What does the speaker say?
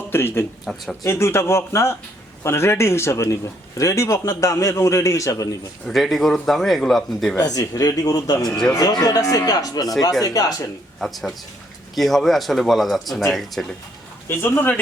30 দিন। আচ্ছা আচ্ছা। এই দুইটা বকনা মানে রেডি হিসাবে নিবে, রেডি বকনার দামে এবং রেডি হিসাবে নিবে। রেডি গরুর দামে এগুলো আপনি দিবেন? জি, রেডি গরুর দামে, যেহেতু এটা চেকে আসবে না বা চেকে আসেনি। আচ্ছা আচ্ছা, কি হবে আসলে বলা যাচ্ছে না অ্যাকচুয়ালি, এই জন্য রেডি।